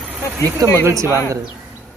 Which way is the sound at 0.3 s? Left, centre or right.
Right.